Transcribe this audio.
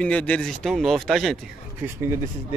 Pneus deles estão novos, tá, gente? Os pneus